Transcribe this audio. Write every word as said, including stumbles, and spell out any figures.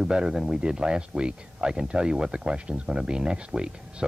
Do better than we did last week, I can tell you what the question's gonna be next week. So.